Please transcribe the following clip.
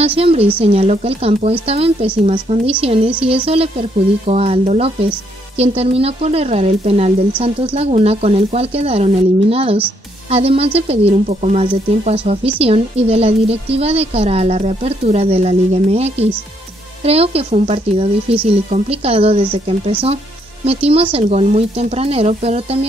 Ignacio Ambriz señaló que el campo estaba en pésimas condiciones y eso le perjudicó a Aldo López, quien terminó por errar el penal del Santos Laguna con el cual quedaron eliminados, además de pedir un poco más de tiempo a su afición y de la directiva de cara a la reapertura de la Liga MX. Creo que fue un partido difícil y complicado desde que empezó. Metimos el gol muy tempranero, pero también